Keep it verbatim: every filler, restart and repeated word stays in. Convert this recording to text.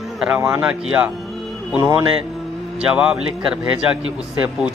रवाना किया। उन्होंने जवाब लिखकर भेजा कि उससे पूछ।